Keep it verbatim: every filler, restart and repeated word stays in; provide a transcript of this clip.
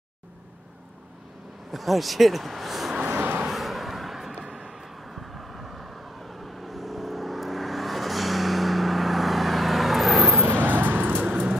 Oh shit.